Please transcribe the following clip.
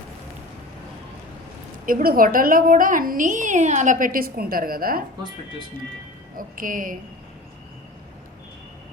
ఇప్పుడు హోటల్లో కూడా అన్నీ అలా పెట్టేసుకుంటారు కదా? కోర్స్ పెట్టేసుకుంటారు. ఓకే.